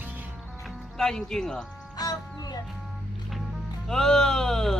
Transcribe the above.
ได้จริงๆเหรอ เอาเนี่ย เออ